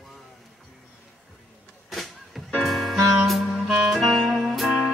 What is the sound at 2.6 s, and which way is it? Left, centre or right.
Music, centre.